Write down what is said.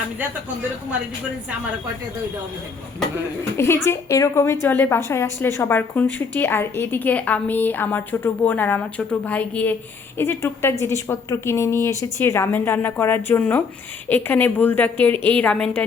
আমি যতক্ষণ ধরে তোমার রেডি করেছি, আমার কয়টা দাও, এটাও আমি দেখবো। এই যে এরকমই চলে বাসায় আসলে সবার খুনসুটি। আর এদিকে আমি, আমার ছোট বোন আর আমার ছোট ভাই গিয়ে এই যে টুকটাক জিনিসপত্র কিনে নিয়ে এসেছি রামেন রান্না করার জন্য। এখানে বুলডাকের এই রামেনটা।